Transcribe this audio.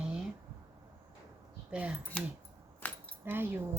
แต่นี่ ได้อยู่